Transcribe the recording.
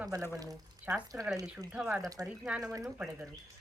ಬಲವನ್ನು, ಶಾಸ್ತ್ರಗಳಲ್ಲಿ ಶುದ್ಧವಾದ ಪರಿಜ್ಞಾನವನ್ನು ಪಡೆದರು.